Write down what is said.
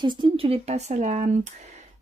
Christine, tu les passes à la.